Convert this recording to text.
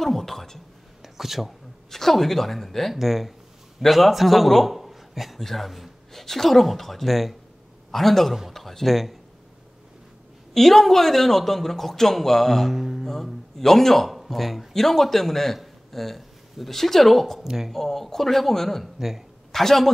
그러면 어떡하지? 그쵸. 싫다고 얘기도 안 했는데 내가 상상으로. 속으로 이 사람이 싫다 그러면 어떡하지? 안 한다 그러면 어떡하지? 이런 거에 대한 어떤 그런 걱정과 염려 이런 것 때문에 실제로 콜을 해보면은 다시 한번.